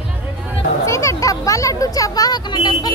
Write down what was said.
ᱥᱮ ᱰᱟᱵᱵᱟ ᱞᱟᱹᱰᱩ ᱪᱟᱵᱟ ᱟᱠᱟᱱᱟ, ᱰᱟᱵᱵᱟ।